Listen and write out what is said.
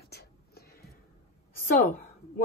So